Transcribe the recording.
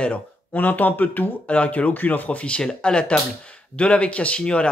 On entend un peu de tout. À l'heure actuelle, aucune offre officielle à la table de la Vecchia Signora.